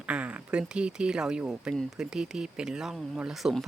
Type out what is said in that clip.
พื้นที่ที่เราอยู่เป็นพื้นที่ที่เป็นร่องมรสุม